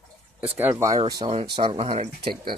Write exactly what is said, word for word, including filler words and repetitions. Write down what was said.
It's got a virus on it, so I don't know how to take this.